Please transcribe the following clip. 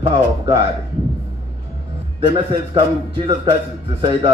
Power of God. The message come, Jesus Christ to say that.